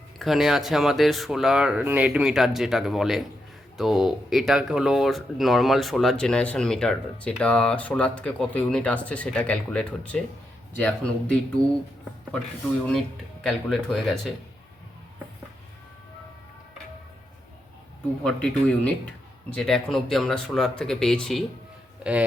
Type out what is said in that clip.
এখানে আছে আমাদের solar net metre যেটাকে বলে। তো এটা হলো normal solar generation metre, যেটা সোলার থেকে কত ইউনিট আসছে সেটা ক্যালকুলেট হচ্ছে, যে এখন অবধি 242 ইউনিট ক্যালকুলেট হয়ে গেছে, 242 ইউনিট যেটা এখন অবধি আমরা সোলার থেকে পেয়েছি।